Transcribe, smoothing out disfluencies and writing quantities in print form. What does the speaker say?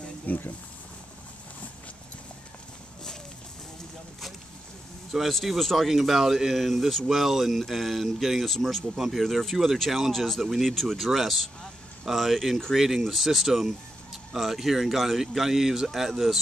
Okay. So as Steve was talking about in this well and getting a submersible pump here, there are a few other challenges that we need to address in creating the system here in Gonaives at the